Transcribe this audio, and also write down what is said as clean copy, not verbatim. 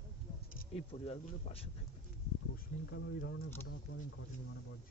এই পরিবারগুলোর পাশে থাকবেন। কালেও এই ধরনের ঘটনা কোনোদিন ঘটেনি, মানে।